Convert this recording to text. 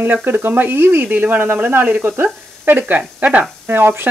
ഒക്കെ എടുക്കുമ്പോൾ ഈ വീതിയിൽ വേണം നമ്മൾ നാളികേരക്കൊത്ത് എടുക്കാൻ കേട്ടോ. ഓപ്ഷൻ.